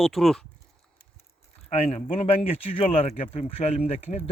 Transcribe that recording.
Oturur. Aynen. Bunu ben geçici olarak yapıyorum şu elimdekini.